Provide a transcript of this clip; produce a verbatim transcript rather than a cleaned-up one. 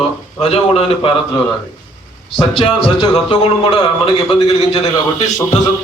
రజోగుణాన్ని పారద్రోలాలి. సత్య సత్య సత్వగుణం కూడా మనకి ఇబ్బంది కలిగించేది కాబట్టి శుద్ధ సత్వ.